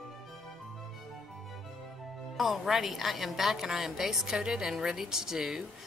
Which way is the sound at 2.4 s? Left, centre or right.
Centre.